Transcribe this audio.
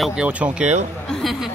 깨오 청깨요.